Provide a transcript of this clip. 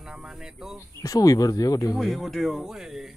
Namanya itu Suwi berarti ya kok dia. Suwi kok dia.